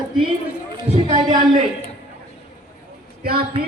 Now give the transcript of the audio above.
तीन कृषी कायदे आणले. त्या तीन.